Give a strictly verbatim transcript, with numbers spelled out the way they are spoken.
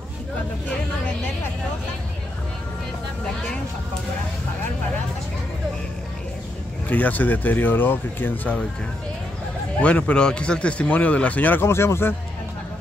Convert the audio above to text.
Y cuando quieren vender la choza, la quieren cobrar, pagar barata, que porque Que ya se deterioró, que quién sabe qué. Bueno, pero aquí está el testimonio de la señora. ¿Cómo se llama usted?